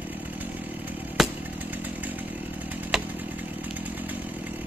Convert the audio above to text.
(no speech)